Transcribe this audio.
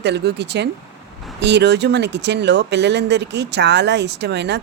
Telugu kitchen. ఈరోజు మన కిచెన్లో పిల్లలందరికీ చాలా ఇష్టమైన